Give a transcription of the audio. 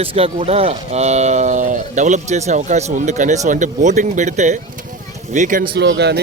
గా కూడా డెవలప్ చేసే అవకాశం ఉంది. కనీసం అంటే బోటింగ్ పెడితే వీకెండ్స్లో కానీ.